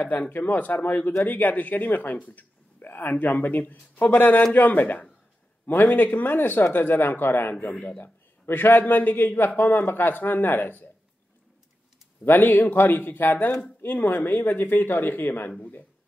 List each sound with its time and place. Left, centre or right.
0.0 s speech: left
12.3 s speech: left